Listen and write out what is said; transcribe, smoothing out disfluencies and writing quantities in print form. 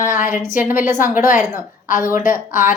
ആന്റണി ചേട്ടന് വലിയ സങ്കടമായിരുന്നു. അതുകൊണ്ട്.